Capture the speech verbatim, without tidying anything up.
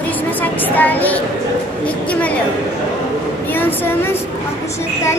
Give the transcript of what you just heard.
Bir yuz yigirma sakkiztalik ikki million. Beyoncé'miz oltmish yettitalik.